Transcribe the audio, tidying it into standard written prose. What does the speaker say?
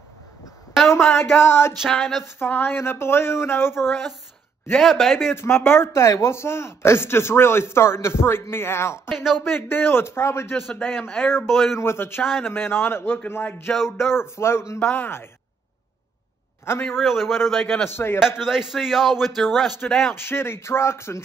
Oh my God, China's flying a balloon over us. Yeah, baby, it's my birthday. What's up? It's just really starting to freak me out. Ain't no big deal. It's probably just a damn air balloon with a Chinaman on it looking like Joe Dirt floating by. I mean, really, what are they going to see? After they see y'all with their rusted out shitty trucks and